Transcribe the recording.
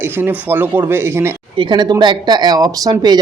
এখানে ফলো করবে। এখানে তোমরা একটা অপশান পেয়ে।